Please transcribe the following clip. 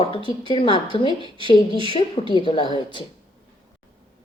পটচিত্রের মাধ্যমে সেই দৃশ্যই ফুটিয়ে তোলা হয়েছে।